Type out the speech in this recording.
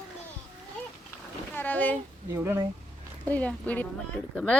താറാവേ? എവിടെയാണ്? അറിയില്ല, പീടി കൊടുക്കാം.